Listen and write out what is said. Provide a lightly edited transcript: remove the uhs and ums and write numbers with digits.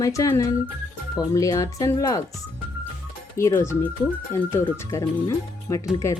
My channel Komali arts and vlogs. ఈరోజు మీకు ఎంతో రుచికరమైన మటన్ కర్రీ.